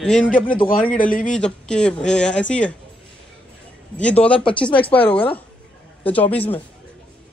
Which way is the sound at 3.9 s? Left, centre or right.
Centre.